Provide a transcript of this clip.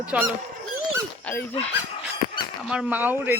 চলো। আর এই যে আমার মাও রেডি।